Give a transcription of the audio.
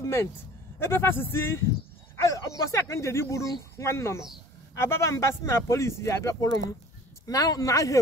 Gọọmenti ebe fasisi mbọsị aka m jere igburu nwa nnụnụ ababa mba si na polisi ya abịa kpụrụ m na ahịa.